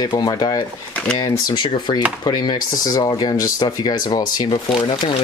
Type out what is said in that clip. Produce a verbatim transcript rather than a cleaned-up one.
Staple in my diet, and some sugar-free pudding mix. This is all, again, just stuff you guys have all seen before. Nothing really.